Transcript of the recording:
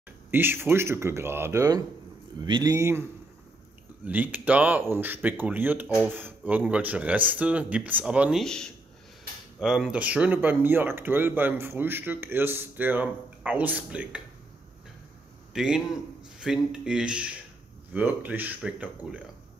Ich frühstücke gerade. Willi liegt da und spekuliert auf irgendwelche Reste, gibt's aber nicht. Das Schöne bei mir aktuell beim Frühstück ist der Ausblick. Den finde ich wirklich spektakulär.